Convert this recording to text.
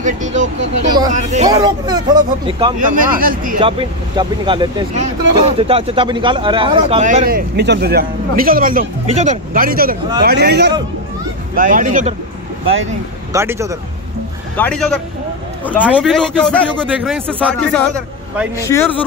और रोकने खड़ा था तू। एक काम करना, मेरी गलती है। चाबी निकाल लेते हैं इसकी। चाबी निकाल। अरे एक काम कर, नीचे उतर जा, नीचे उतर, दो नीचे उतर, गाड़ी नीचे उतर, गाड़ी नीचे उतर, गाड़ी नीचे उतर, गाड़ी नीचे उतर, गाड़ी नीचे उतर। और जो भी लोग इस वीडियो को देख रहे हैं, इससे साथ के साथ शेयर जरूर।